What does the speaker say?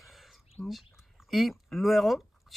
Y luego